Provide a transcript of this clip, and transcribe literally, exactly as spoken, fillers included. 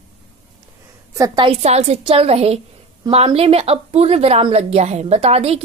सत्ताईस साल से चल रहे मामले में अब पूर्ण विराम लग गया है। बता दें कि।